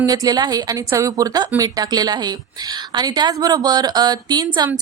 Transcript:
घेतलेलं आहे आणि चवीपुरतं मीठ टाकलेलं आहे. आणि त्याचबरोबर 3 चमचे.